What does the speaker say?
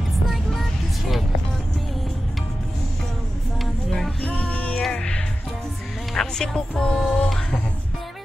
We're here. Merci beaucoup.